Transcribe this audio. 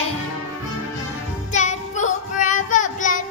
Deadpool forever.